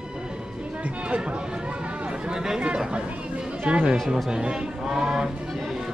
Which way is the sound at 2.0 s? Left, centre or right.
Centre.